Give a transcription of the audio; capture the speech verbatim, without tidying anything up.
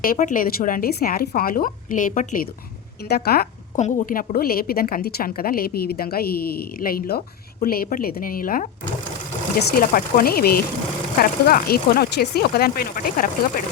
లేపట్లేదు చూడండి, శారీ ఫాలు లేపట్లేదు. ఇందాక కొంగు కుట్టినప్పుడు లేపి దానికి అందించాను కదా, లేపి ఈ విధంగా ఈ లైన్లో. ఇప్పుడు లేపట్లేదు. నేను ఇలా జస్ట్ ఇలా పట్టుకొని ఇవి కరెక్ట్గా ఈ కొన వచ్చేసి ఒకదానిపైన ఒకటి కరెక్ట్గా పెడుతున్నాను.